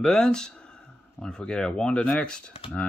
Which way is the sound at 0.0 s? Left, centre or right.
Centre.